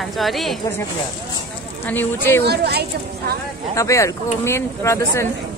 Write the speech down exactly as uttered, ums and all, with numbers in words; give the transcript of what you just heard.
खान्छ अरे। अनि ऊ चाहिँ तपाईँहरूको मेन प्रदर्शन।